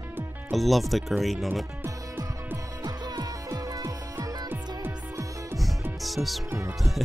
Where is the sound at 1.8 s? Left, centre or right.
Right.